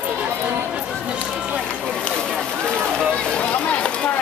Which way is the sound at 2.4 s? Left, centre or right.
Centre.